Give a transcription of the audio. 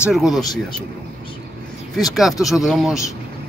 Εργοδοσίας ο δρόμος. Φυσικά αυτός ο δρόμος